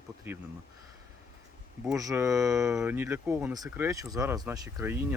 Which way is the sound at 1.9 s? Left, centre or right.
Centre.